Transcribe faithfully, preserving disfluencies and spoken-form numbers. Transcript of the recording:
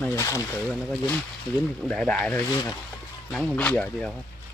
Nay thăm thử nó có dính, dính thì cũng để đại thôi chứ là nắng không biết giờ đi đâu hết.